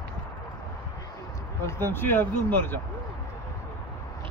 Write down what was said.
بس تمشيها بدون مرجع.